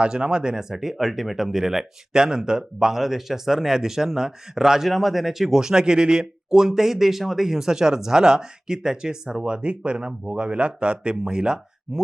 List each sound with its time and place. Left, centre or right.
0.0 s speech: right